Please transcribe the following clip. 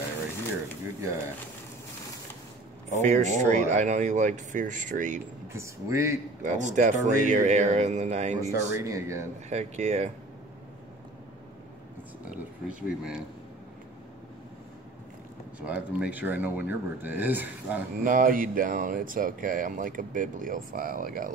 Right here, good guy. Oh, Fear Street. I know you liked Fear Street. Sweet. That's definitely your era in the 90s. I'm gonna start reading again. Heck yeah. That is pretty sweet, man. So I have to make sure I know when your birthday is. No, you don't. It's okay. I'm like a bibliophile. I got